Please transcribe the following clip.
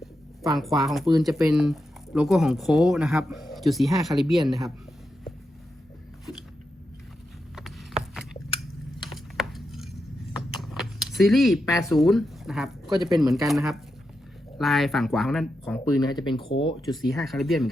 ฝั่งขวาของปืนจะเป็นโลโก้ของโค้นะครับ.45 Caribbean นะครับ ซีรีส์ 80 นะครับ ก็จะเป็นเหมือนกันนะครับ ลายฝั่งขวาของด้านของปืนนะจะเป็นโค้.45 Caribbean เหมือนกัน